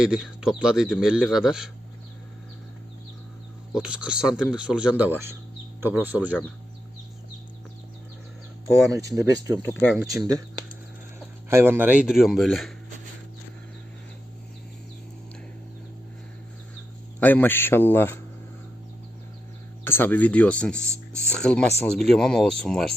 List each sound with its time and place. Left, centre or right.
0.0 s a man's voice: centre
3.7 s a man's voice: centre
9.0 s speech: centre
9.8 s a man's voice: centre
11.4 s a man's voice: centre
17.2 s speech: centre
19.8 s a man's voice: centre